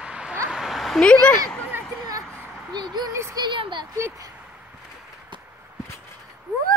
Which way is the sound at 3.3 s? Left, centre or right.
Right.